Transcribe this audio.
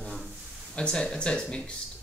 I'd say it's mixed.